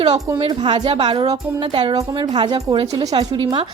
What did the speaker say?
রকমের ভাজা, 12 রকম না 13 রকমের ভাজা করেছিল শাশুড়ি মা।